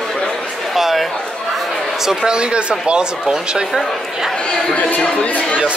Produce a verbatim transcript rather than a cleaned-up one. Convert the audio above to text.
Hi. So apparently you guys have bottles of Bone Shaker? Yeah. Can we get two, please? Yes.